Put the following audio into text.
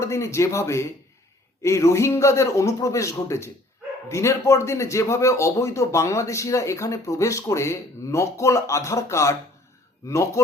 দিন যেভাবে এই রোহিঙ্গাদের অনুপ্রবেশ ঘটেছে, দিনের পর দিন যেভাবে অবৈধ বাংলাদেশিরা এখানে প্রবেশ করে নকল আধার কার্ড, নকল।